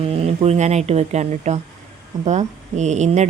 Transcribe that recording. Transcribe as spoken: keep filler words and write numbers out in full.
പുഴുങ്ങാനായിട്ട് വെക്കുകയാണ് കേട്ടോ. അപ്പോൾ ഇന്ന്.